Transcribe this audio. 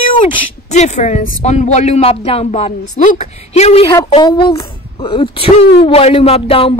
Huge difference on volume up down buttons. Look, here we have oval two volume up down.